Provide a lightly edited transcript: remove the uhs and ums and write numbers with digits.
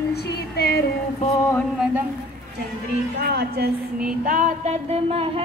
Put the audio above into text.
शीतरूपोन्मदं चन्द्रिका च स्मिता तद्मह।